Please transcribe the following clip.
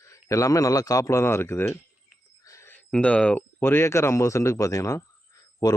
எல்லாமே நல்லா காப்பில் தான் இருக்குது. இந்த 1 ஏக்கர் 50 சென்ட்டுக்கு பார்த்தீங்கன்னா ஒரு